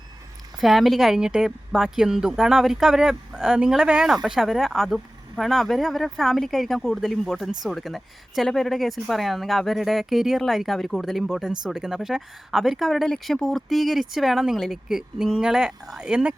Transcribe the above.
Family കഴിഞ്ഞിട്ടേ ബാക്കി എന്തും. കാരണം അവർക്ക് അവരെ നിങ്ങളെ വേണം, പക്ഷെ അവരെ അത് കാരണം അവർ അവരെ ഫാമിലിക്കായിരിക്കാം കൂടുതൽ ഇമ്പോർട്ടൻസ് കൊടുക്കുന്നത്. ചില പേരുടെ കേസിൽ പറയുകയാണെങ്കിൽ അവരുടെ കരിയറിലായിരിക്കും അവർ കൂടുതൽ ഇമ്പോർട്ടൻസ് കൊടുക്കുന്നത്. പക്ഷേ അവർക്ക് അവരുടെ ലക്ഷ്യം പൂർത്തീകരിച്ച് വേണം നിങ്ങളിലേക്ക് നിങ്ങളെ എന്ന.